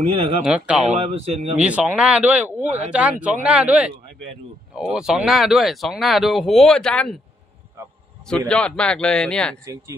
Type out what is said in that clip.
นี่แหละครับ เนื้อเก่า 100%ครับ มีสองหน้าด้วยอู้อาจารย์สองหน้าด้วย ให้แบดู โอ้สองหน้าด้วยสองหน้าด้วยโอ้โหอาจารย์ ครับ สุดยอดมากเลยเนี่ย เสียงจริง